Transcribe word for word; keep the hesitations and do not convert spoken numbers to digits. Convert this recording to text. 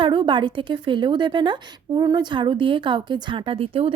ঝাড়ু বাড়ি থেকে ফেলেও দেবে না, পুরনো ঝাড়ু দিয়ে কাউকে ঝাঁটা দিতেও।